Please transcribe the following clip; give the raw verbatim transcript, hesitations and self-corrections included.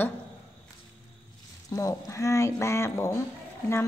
một, hai, ba, bốn, năm.